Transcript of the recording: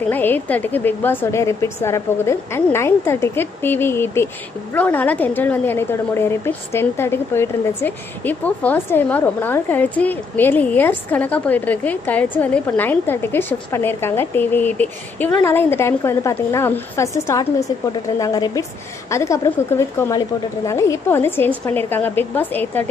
8:30க்கு big பாஸோடைய repeats வரப்போகுது. And 9:30க்கு TVET. இவ்வளோ நாளாக தென்றல் வந்து என்னை தொடுமுடைய ரிப்பீட்ஸ் 10:30க்கு போயிட்டு இருந்துச்சு. இப்போ ஃபர்ஸ்ட் டைமாக ரொம்ப நாள் கழிச்சு, நியர்லி இயர்ஸ் கணக்காக போயிட்டு இருக்கு, கழிச்சு வந்து இப்போ 9:30க்கு ஷிஃப்ட் பண்ணியிருக்காங்க TVET. இவ்வளோ நாளாக இந்த டைமுக்கு வந்து பார்த்தீங்கன்னா first start music போட்டுட்டு இருந்தாங்க ரிப்பீட்ஸ், அதுக்கப்புறம் குக்கு வித் கோமாளி போட்டுட்டு இருந்தாங்க. இப்போ வந்து சேஞ்ச் பண்ணியிருக்காங்க பிக் பாஸ் 8:30.